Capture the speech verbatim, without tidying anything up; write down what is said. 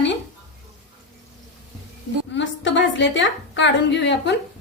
आणि मस्त भाजल्या त्या, काढून घेऊया आपण.